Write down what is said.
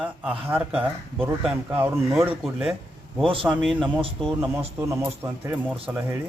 ಆಹಾರಕ್ಕೆ ಬರೋ ಟೈಮ್ಗೆ ಅವ್ರನ್ನ ನೋಡಿದ ಕೂಡಲೇ ಭೋ ಸ್ವಾಮಿ ನಮೋಸ್ತು ನಮೋಸ್ತು ನಮೋಸ್ತು ಅಂಥೇಳಿ 3 ಸಲ ಹೇಳಿ.